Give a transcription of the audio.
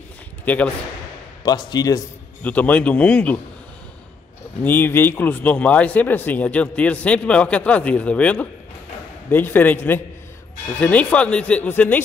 Que tem aquelas pastilhas do tamanho do mundo. Em veículos normais, sempre assim, a dianteira sempre maior que a traseira, tá vendo? Bem diferente, né? Você nem